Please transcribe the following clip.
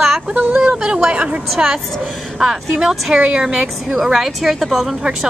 Black with a little bit of white on her chest, female terrier mix who arrived here at the Baldwin Park Shelter.